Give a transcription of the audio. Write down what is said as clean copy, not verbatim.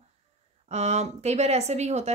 कई बार ऐसे भी होता है।